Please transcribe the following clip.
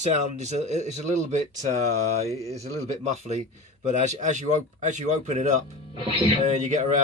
Sound is a little bit muffly, but as you open it up and you get around.